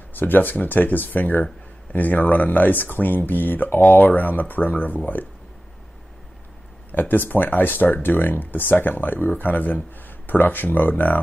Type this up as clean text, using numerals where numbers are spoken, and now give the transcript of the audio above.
So Jeff's going to take his finger and he's going to run a nice clean bead all around the perimeter of the light. At this point, I start doing the second light. We were kind of in production mode now.